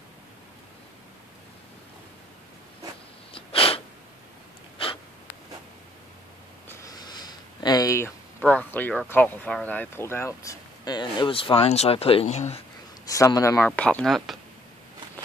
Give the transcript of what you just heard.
A broccoli or cauliflower that I pulled out, and it was fine, so I put it in here. Some of them are popping up.